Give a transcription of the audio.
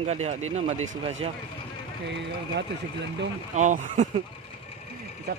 Diha di na madisgrasya. Kay gato si Blandong. Oh. Isa.